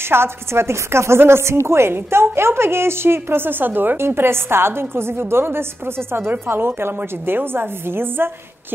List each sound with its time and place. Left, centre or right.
0.1 s a woman's voice: right
4.0 s a woman's voice: right